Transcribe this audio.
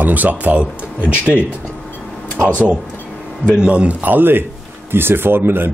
Spannungsabfall entsteht. Also wenn man alle diese Formen ein